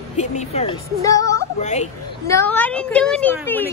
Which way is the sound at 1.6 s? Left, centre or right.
Centre.